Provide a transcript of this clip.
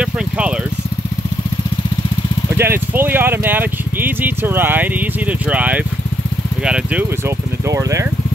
Different colors. Again, it's fully automatic, easy to ride, easy to drive. All we got to do is open the door there.